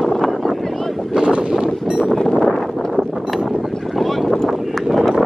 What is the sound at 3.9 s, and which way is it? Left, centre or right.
Boat, centre.